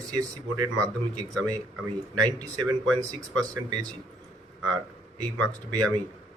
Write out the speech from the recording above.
ICSE বোর্ডের মাধ্যমিক এক্সামে আমি 97.6% পেয়েছি। আর এই মার্কসটা পেয়ে আমি